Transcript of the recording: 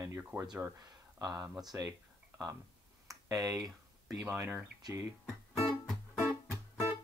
And your chords are, let's say, A, B minor, G.